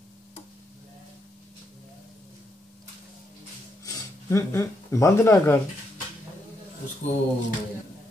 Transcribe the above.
बंद ना कर उसको।